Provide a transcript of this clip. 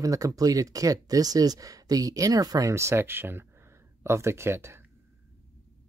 In the completed kit, this is the inner frame section of the kit.